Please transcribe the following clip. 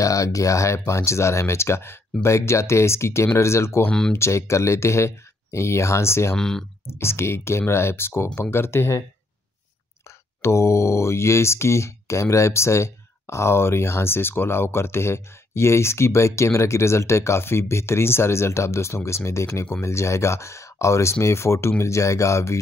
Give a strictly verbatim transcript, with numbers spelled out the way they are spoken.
गया है पाँच हज़ार एम एच का। बैक जाते हैं, इसकी कैमरा रिज़ल्ट को हम चेक कर लेते हैं। यहाँ से हम इसके कैमरा ऐप्स को ओपन करते हैं तो ये इसकी कैमरा ऐप्स है और यहाँ से इसको अलाउ करते हैं। ये इसकी बैक कैमरा की रिज़ल्ट है, काफ़ी बेहतरीन सा रिज़ल्ट आप दोस्तों को इसमें देखने को मिल जाएगा और इसमें फ़ोटो मिल जाएगा।